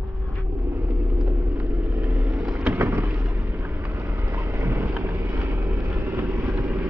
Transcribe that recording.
(no speech)